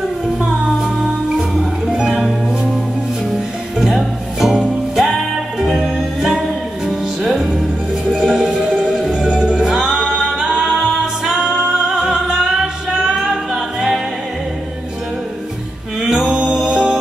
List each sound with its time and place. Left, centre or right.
0.4 s music: centre
8.3 s music: centre
9.6 s singing: centre
13.5 s music: centre
16.0 s music: centre